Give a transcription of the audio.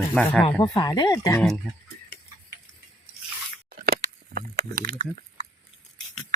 มากครับ หอมพ่อฝาเด้อจ้ะ แม่นครับ อีกนะครับ